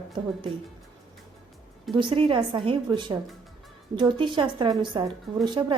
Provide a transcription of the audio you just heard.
होते. दुसरी रास आहे वृषभ. ज्योतिषशास्त्रानुसार वृषभ.